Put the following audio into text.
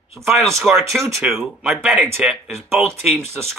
So final score 2-2. My betting tip is both teams to score.